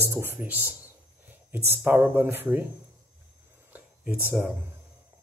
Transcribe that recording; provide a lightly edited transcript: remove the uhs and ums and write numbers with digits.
To face. It's paraben free. It's